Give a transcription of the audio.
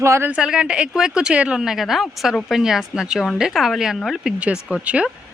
Florals అలాగే అంటే ఎక్కువ ఎక్కువ చీరలు ఉన్నాయి కదా, ఒకసారి ఓపెన్ చేస్తున్నారు చూడండి. కావాలి అన్న వాళ్ళు పిక్ చేసుకోవచ్చు.